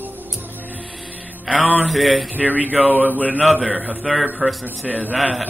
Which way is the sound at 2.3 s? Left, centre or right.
Right.